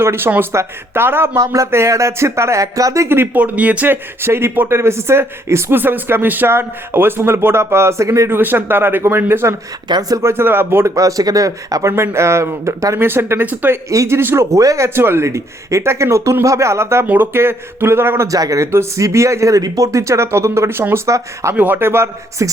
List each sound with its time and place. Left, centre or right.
0.0 s speech: right
3.1 s speech: right
3.4 s speech: right
4.2 s speech: right
8.3 s speech: right
9.9 s speech: right
10.2 s speech: right
10.8 s speech: right
13.9 s speech: right
14.2 s speech: right
14.5 s speech: right
14.8 s speech: right
18.3 s speech: right
18.6 s speech: right